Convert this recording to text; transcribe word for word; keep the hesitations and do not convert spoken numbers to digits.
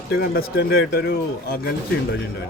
മറ്റ് കണ്ടസ്റ്റന്റ് ആയിട്ടൊരു അകൽച്ചയുണ്ടോ ജിന്റോന്?